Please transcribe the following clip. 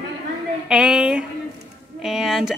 A and